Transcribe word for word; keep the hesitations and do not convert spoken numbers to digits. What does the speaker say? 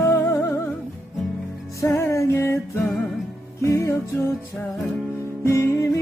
사랑했던 기억조차 이미.